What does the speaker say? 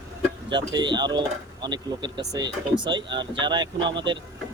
যাতে আরও অনেক লোকের কাছে পৌঁছায়। আর যারা এখনো আমাদের